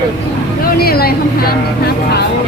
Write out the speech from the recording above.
แล้วนี่อะไรห้ามห้ามห้ามขาว